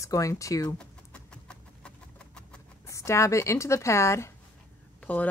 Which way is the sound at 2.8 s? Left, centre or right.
Left.